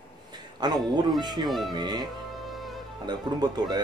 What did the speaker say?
ஆனால் ஒவ்வொரு விஷயமுமே அந்த குடும்பத்தோட